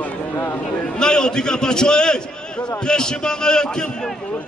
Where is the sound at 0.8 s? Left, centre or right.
Centre.